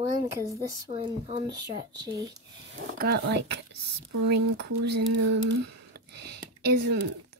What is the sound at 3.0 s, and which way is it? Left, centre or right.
Speech, right.